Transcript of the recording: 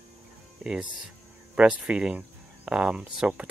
is breastfeeding. So.